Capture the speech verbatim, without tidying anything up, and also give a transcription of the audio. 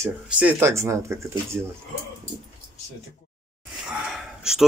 Все и так знают, как это делать. Что